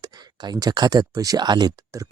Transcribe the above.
काहींच्या खात्यात पैसे आलेत तर.